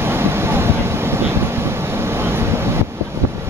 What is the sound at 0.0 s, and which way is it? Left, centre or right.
Vehicle, right.